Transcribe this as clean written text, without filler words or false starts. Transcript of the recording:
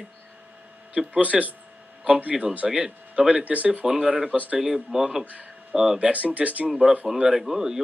त्यो process complete हुन्छ कि। तपाईँले त्यसै फोन गरेर कसैले म भ्याक्सिन टेस्टिङबाट फोन गरेको यो।